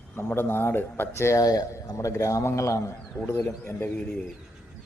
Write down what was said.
നമ്മുടെ നാട് പച്ചയായ നമ്മുടെ ഗ്രാമങ്ങളാണ് കൂടുതലും എന്റെ വീഡിയോയിൽ.